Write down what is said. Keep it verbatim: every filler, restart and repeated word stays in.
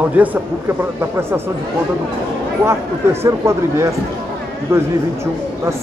Audiência pública da prestação de conta do quarto, terceiro quadrimestre de dois mil e vinte e um da